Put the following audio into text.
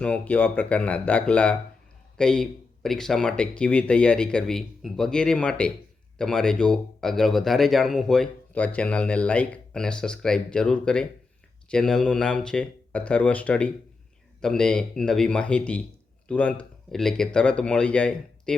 કેવા પ્રકારના દાખલા, કઈ પરીક્ષા માટે કેવી તૈયારી કરવી વગેરે માટે તમારે જો આગળ વધારે જાણવું હોય તો આ ચેનલને લાઈક અને સબસ્ક્રાઈબ જરૂર કરે. ચેનલનું નામ છે અથર્વ સ્ટડી. તમને નવી માહિતી તુરંત એટલે કે તરત મળી જાય તે.